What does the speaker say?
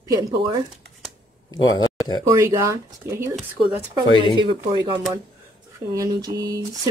Panpour. Oh, I like that. Porygon. Yeah, he looks cool. That's probably my favorite Porygon one. From Energy.